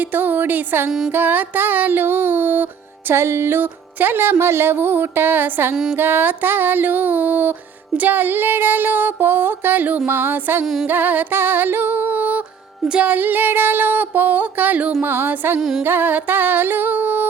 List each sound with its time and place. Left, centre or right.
0.1 s music: right
0.9 s music: centre
1.1 s speech: right
3.1 s speech: right
6.0 s music: right
7.9 s speech: right
10.8 s music: right
15.0 s speech: right
15.8 s music: right